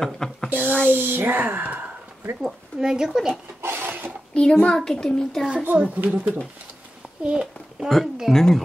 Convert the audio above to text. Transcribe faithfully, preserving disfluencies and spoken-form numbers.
じゃがいも。あれ？なんでこれ？色も開けてみたい。すごい、これだけだ。え、なんで？ネギ。